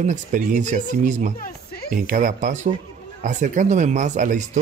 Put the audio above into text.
Una experiencia a sí misma, en cada paso, acercándome más a la historia.